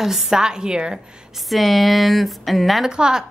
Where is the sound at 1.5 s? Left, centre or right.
Centre.